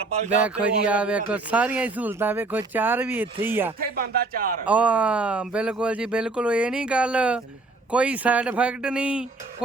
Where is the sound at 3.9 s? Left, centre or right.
Right.